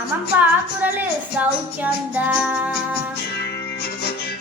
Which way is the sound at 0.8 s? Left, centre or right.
Centre.